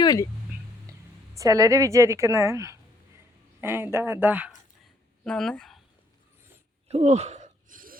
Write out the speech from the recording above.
ജോലി ചിലർ വിചാരിക്കുന്നത് ഇതാ ഇതാ എന്നാന്ന്. ഓ.